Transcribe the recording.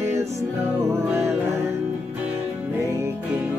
Is Noel and making.